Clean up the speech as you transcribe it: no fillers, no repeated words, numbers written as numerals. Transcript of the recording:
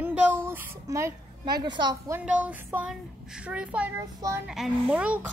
Windows, Microsoft Windows Fun, Street Fighter Fun, and Mortal